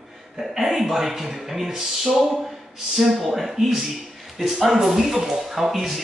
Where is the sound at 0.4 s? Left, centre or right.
Centre.